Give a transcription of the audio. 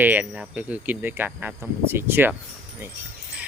นนะครับก็คือกินด้วยกันนะครับทั้งหมดสี่เชือกนี่